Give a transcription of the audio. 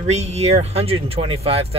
3-year, 125,000.